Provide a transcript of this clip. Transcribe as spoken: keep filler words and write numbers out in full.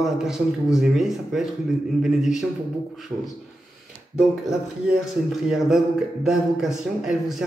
La personne que vous aimez, ça peut être une, une bénédiction pour beaucoup de choses. Donc la prière, c'est une prière d'invocation, elle vous sert.